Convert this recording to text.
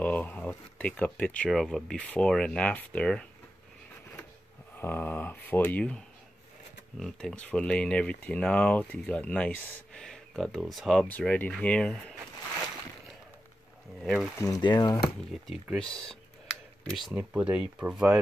I'll take a picture of a before and after for you. And thanks for laying everything out. You got nice, got those hubs right in here. Everything there. You get your grease nipple that you provide.